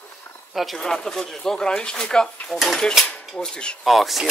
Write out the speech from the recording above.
Znači, vrata dođeš do graničnika, povučeš, pustiš.